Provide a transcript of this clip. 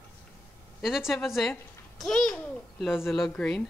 איזה צבע זה? Green. לא, זה לא green.